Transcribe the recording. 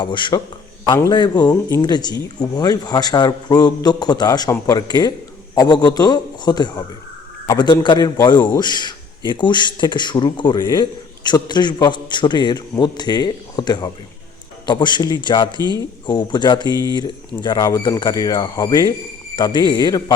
আবশ্যক। বাংলা এবং ইংরেজি উভয় ভাষার প্রয়োগ দক্ষতা সম্পর্কে অবগত হতে হবে। আবেদনকারীর বয়স 21 থেকে শুরু করে 36 বছরের মধ্যে হতে হবে। তপশিলি জাতি ও উপজাতির যারা আবেদনকারীরা হবে, তাদের।